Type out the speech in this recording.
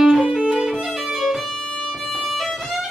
(no speech)